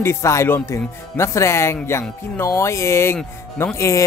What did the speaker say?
ดีไซน์รวมถึงนักแสดงอย่างพี่น้อยเอง น้องเอ